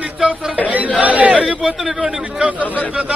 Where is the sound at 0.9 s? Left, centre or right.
Right.